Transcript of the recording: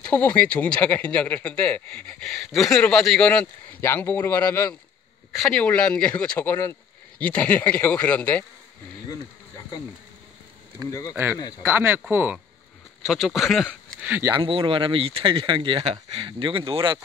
토봉에 종자가 있냐 그러는데 눈으로 봐도 이거는 양봉으로 말하면 카니올란 개고 저거는 이탈리아 개고 그런데 이거는 약간 종자가 까매. 까매고 저쪽 거는 양봉으로 말하면 이탈리안 개야. 여긴 노랗고.